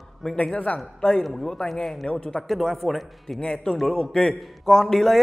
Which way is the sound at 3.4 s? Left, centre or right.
Left.